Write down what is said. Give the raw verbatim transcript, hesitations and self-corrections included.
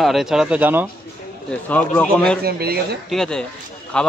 আর এছাড়া তো জানো সব রকমের, ঠিক আছে, খাবার।